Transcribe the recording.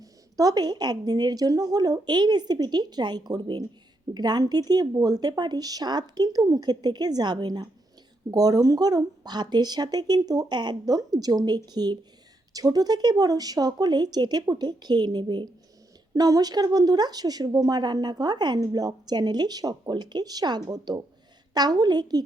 তবে একদিনের জন্য হলেও এই রেসিপিটি ট্রাই করবেন। গ্যারান্টি দিয়ে বলতে পারি, স্বাদ কিন্তু মুখের থেকে যাবে না। গরম গরম ভাতের সাথে কিন্তু একদম জমে ক্ষীর, ছোট থেকে বড় সকলেই চেটেপুটে খেয়ে নেবে। নমস্কার বন্ধুরা, শ্বশুর বৌমা রান্নাঘর অ্যান্ড ব্লগ চ্যানেলে সকলকে স্বাগত। তাহলে কি